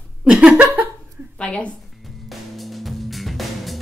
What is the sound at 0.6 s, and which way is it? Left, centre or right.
Laughter, right.